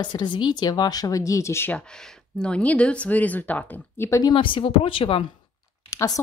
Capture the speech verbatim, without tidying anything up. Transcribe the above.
Развитие вашего детища, но они дают свои результаты. И помимо всего прочего,